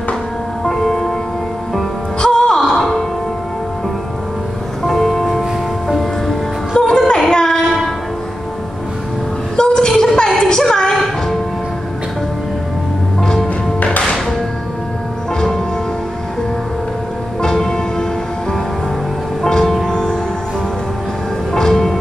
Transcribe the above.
พ่อ ลุงจะแต่งงาน ลุงจะทิ้งฉันไปจริงใช่ไหม?